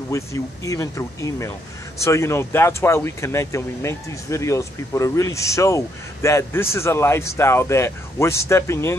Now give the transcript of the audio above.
With you even through email. So, you know, that's why we connect and we make these videos, people, to really show that this is a lifestyle that we're stepping.